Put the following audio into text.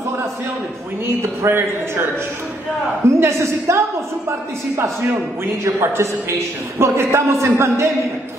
Oraciones. We need the prayers of the church. Necesitamos su participación. We need your participation. Porque estamos en pandemia.